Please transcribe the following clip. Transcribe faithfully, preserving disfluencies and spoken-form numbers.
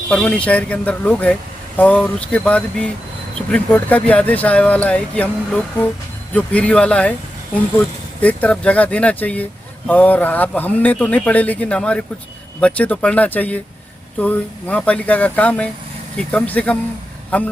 परभणी शहर के अंदर लोग हैं और उसके बाद भी सुप्रीम कोर्ट का भी आदेश आने वाला है कि हम लोग को जो फेरी वाला है, उनको एक तरफ जगह देना चाहिए। और आप हमने तो नहीं पढ़े, लेकिन हमारे कुछ बच्चे तो पढ़ना चाहिए। तो महापालिका का काम है कि कम से कम हम।